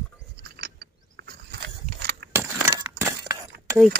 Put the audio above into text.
ତ।